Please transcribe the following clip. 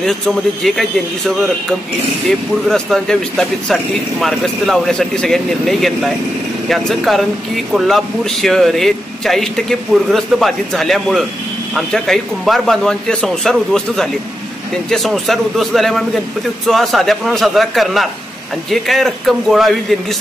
गणेशोत्सवमध्ये जे काही देणगी स्वरूपात रक्कम येईल ते पूरग्रस्तांच्या विस्थापितसाठी मार्गस्थ लावण्यासाठी सगळ्यांनी निर्णय घेतला आहे. याचं कारण की कोल्हापूर शहर हे 40% पूरग्रस्त बाधित झाल्यामुळं आमच्या काही कुंभार बांधवांचे संसार उद्ध्वस्त झाले. त्यांचे संसार उद्ध्वस्त झाल्यामुळे आम्ही गणपती उत्सव हा साध्या प्रमाणात साजरा करणार आणि जे काही रक्कम गोळा होईल देणगी.